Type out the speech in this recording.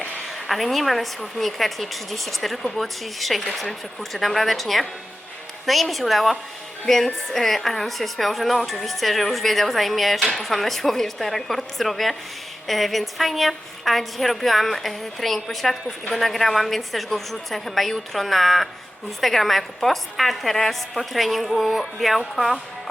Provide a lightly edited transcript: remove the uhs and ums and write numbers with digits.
Ale nie ma na siłowni ketli 34, tylko było 36, tak sobie myślę, kurczę, dam radę czy nie? No i mi się udało, więc Alan się śmiał, że no oczywiście, że już wiedział, zanim ja jeszcze poszłam na siłownię, że ten rekord zrobię, więc fajnie. A dzisiaj robiłam trening pośladków i go nagrałam, więc też go wrzucę chyba jutro na Instagrama jako post. A teraz po treningu białko.